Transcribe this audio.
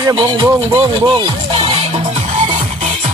Bong, bong, bong, bong.